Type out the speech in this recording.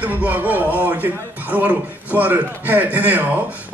불구하고 이렇게 바로바로 소화를 해내네요.